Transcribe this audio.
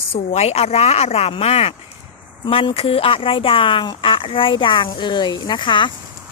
สวยอร่าอร่ามมาก มันคืออะไรด่างอะไรด่างเอ่ยนะคะ